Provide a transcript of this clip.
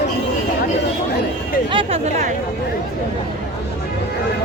এই।